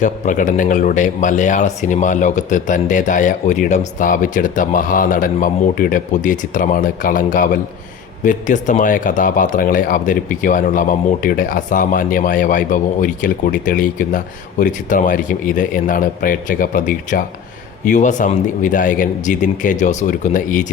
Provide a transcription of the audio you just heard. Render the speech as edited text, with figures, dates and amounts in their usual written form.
പ്രകടനങ്ങളിലൂടെ മലയാള cinema ലോകത്ത് തന്റേതായ ഒരിടം സ്ഥാപിച്ചെടുത്ത മഹാനടൻ മമ്മൂട്ടിയുടെ പുതിയ ചിത്രമാണ് കളങ്കാവൽ. വ്യത്യസ്തമായ കഥാപാത്രങ്ങളെ അവതരിപ്പിക്കുവാനുള്ള മമ്മൂട്ടിയുടെ അസാമാന്യമായ വൈഭവം ഒരിക്കൽ കൂടി തെളിയിക്കുന്ന ഒരു ചിത്രമായിരിക്കും ഇത് എന്നാണ് പ്രേക്ഷക പ്രതീക്ഷ. യുവ സംവിധായകൻ ജിതിൻ കെ ജോസ് ഒരുക്കുന്ന ഈ